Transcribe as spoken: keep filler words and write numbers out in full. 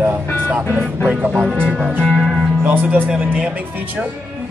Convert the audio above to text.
Uh, it's not gonna break up on you too much. It also doesn't have a damping feature.